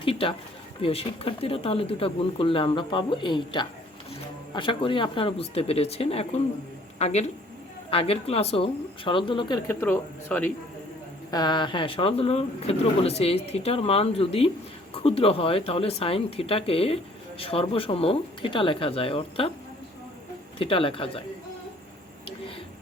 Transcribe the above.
Theta. প্রিয় শিক্ষার্থীরা, তাহলে দুটা গুণ করলে আমরা পাবো এইটা। আশা করি আপনারা বুঝতে পেরেছেন। এখন আগের আগের ক্লাসও সরল দোলকের ক্ষেত্র, সরি, হ্যাঁ, সরল দোলকের ক্ষেত্র বলেছে, এই থিটার মান যদি ক্ষুদ্র হয় তাহলে সাইন থিটাকে সর্বসম থিটা লেখা যায়, অর্থাৎ থিটা লেখা যায়।